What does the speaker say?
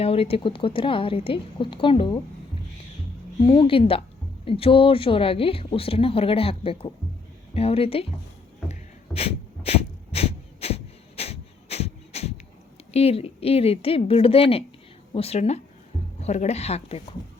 ಯಾವ ರೀತಿ ಕೂತ್ಕೋತೀರೋ ಆ ರೀತಿ ಕೂತ್ಕೊಂಡು ಮೂಗಿಂದ ಜೋರು ಜೋರಾಗಿ ಉಸಿರನ್ನ ಹೊರಗಡೆ ಹಾಕಬೇಕು. ಯಾವ ರೀತಿ? ಈ ರೀತಿ ಬಿಡದೇನೆ ಉಸಿರನ್ನ ಹೊರಗಡೆ ಹಾಕಬೇಕು.